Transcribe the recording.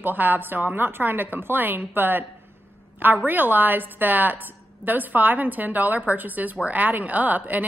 Have, so I'm not trying to complain, but I realized that those $5 and $10 purchases were adding up, and